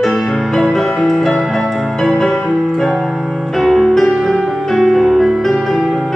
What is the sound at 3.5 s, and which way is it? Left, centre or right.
Music, centre.